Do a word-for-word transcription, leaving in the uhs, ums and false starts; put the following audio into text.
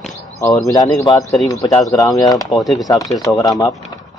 और मिलाने के बाद करीब पचास ग्राम या पौधे के हिसाब से सौ ग्राम आप।